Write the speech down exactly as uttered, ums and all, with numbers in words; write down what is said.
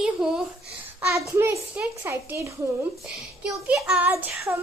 हूँ। आज मैं इसलिए एक्साइटेड हूँ क्योंकि आज हम।